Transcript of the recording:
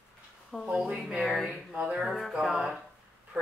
Holy Mary, Mother of God,